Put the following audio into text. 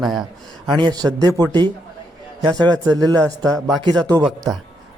नाही. आणि या श्रद्धेपोटी ह्या सगळा चाललेला असता, बाकीचा तो बघता.